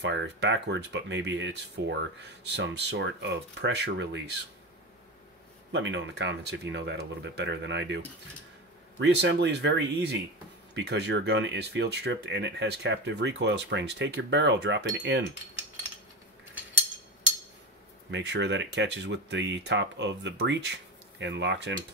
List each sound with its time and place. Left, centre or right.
0.0 s speech: right
5.7 s speech: right
9.0 s speech: right
18.1 s speech: right